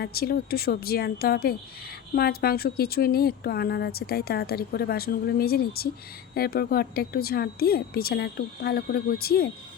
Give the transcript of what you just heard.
ছিল, একটু সবজি আনতে হবে, মাছ মাংস কিছুই নেই, একটু আনার আছে, তাই তাড়াতাড়ি করে বাসনগুলো মেজে নিচ্ছি। এরপর ঘরটা একটু ঝাঁট দিয়ে বিছানা একটু ভালো করে গুছিয়ে।